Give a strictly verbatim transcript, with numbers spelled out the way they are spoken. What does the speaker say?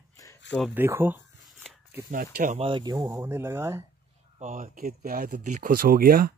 तो अब देखो कितना अच्छा हमारा गेहूं होने लगा है और खेत पे आए तो दिल खुश हो गया।